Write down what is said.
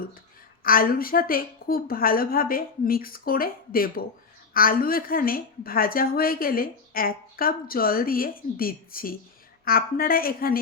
আলুর সাথে খুব ভালোভাবে মিক্স করে দেব। আলু এখানে ভাজা হয়ে গেলে 1 কাপ জল দিয়ে দিচ্ছি। আপনারা এখানে।